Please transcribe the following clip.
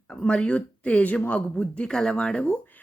మరియు తేజము అగు బుద్ధి కలవాడవు.